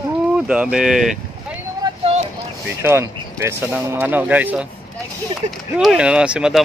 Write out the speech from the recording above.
Dami. Vision. Pesa ng ano guys, oh. Yan na si Madam.